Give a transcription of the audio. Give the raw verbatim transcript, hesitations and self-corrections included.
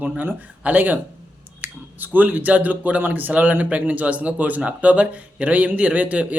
అనుకుంటున్నాను. అలాగే స్కూల్ విద్యార్థులకు కూడా మనకి సెలవులన్నీ ప్రకటించవలసిందిగా కోరుతున్నాను. అక్టోబర్ ఇరవై ఎనిమిది, ఇరవై.